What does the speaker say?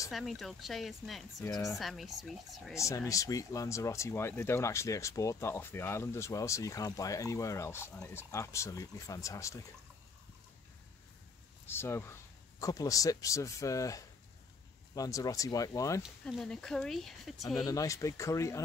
Semi-dulce, isn't it? It's sort of semi-sweet, really. Semi-sweet Lanzarote white. They don't actually export that off the island as well, so you can't buy it anywhere else, and it is absolutely fantastic. So, a couple of sips of Lanzarote white wine. And then a curry for tea. And then a nice big curry and